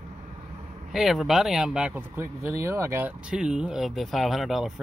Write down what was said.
Hey everybody, I'm back with a quick video. I got two of the $500